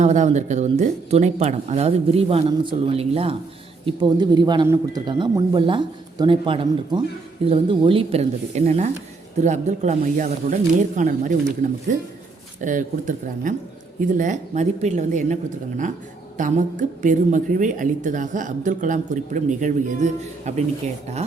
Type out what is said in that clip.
மூணாவதாக வந்திருக்கிறது வந்து துணைப்பாடம், அதாவது விரிவானம்னு சொல்லுவோம் இல்லைங்களா. இப்போ வந்து விரிவானம்னு கொடுத்துருக்காங்க. முன்பெல்லாம் துணைப்பாடம்னு இருக்கும். இதில் வந்து ஒளி பிறந்தது என்னென்னா திரு அப்துல் கலாம் ஐயா அவர்களோட நேர்காணல் மாதிரி உங்களுக்கு நமக்கு கொடுத்துருக்குறாங்க. இதில் மதிப்பீட்டில் வந்து என்ன கொடுத்துருக்காங்கன்னா, தமக்கு பெருமகிழ்வை அளித்ததாக அப்துல் கலாம் குறிப்பிடும் நிகழ்வு எது அப்படின்னு கேட்டால்